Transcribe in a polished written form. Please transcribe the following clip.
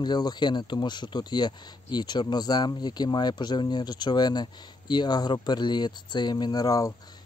Для лохини, тому що тут є і чорнозем, який має поживні речовини, і агроперліт, це є мінерал.